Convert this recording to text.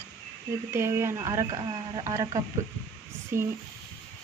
இதுக்கு தேவையான அரை கப்பு சீனி.